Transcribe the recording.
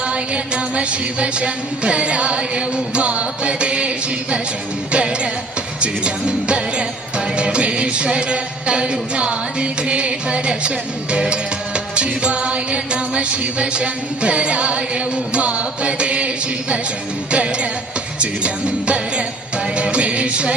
നമ ശിവശങ്കരായ ഉമാപതേ ശിവശങ്കര ചിദംബര പരമേശ്വര കരുണാനിധേ ഹര ശങ്കര. ശിവായ നമ ശിവശങ്കരായ ഉമാപതേ ശിവശങ്കര ചിദംബര പരമേശ്വര.